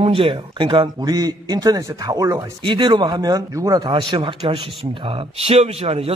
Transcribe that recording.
문제예요. 그러니까 우리 인터넷에 다 올라와 있어요. 이대로만 하면 누구나 다 시험 합격할 수 있습니다. 시험 시간은.